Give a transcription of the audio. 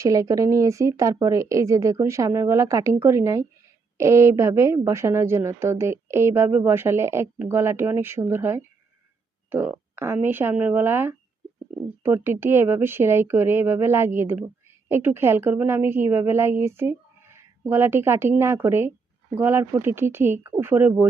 সেলাই করে নিয়েছি। তারপরে এই যে দেখুন সামনের গলা কাটিং করি নাই, এইভাবে বসানোর জন্য। তো এইভাবে বসালে এক গলাটি অনেক সুন্দর হয়। তো আমি সামনের গলা পট্টিটি এভাবে সেলাই করে এভাবে লাগিয়ে দেব। একটু খেয়াল করবেন আমি কীভাবে লাগিয়েছি। গলাটি কাটিং না করে গলার পট্টিটি ঠিক উপরে।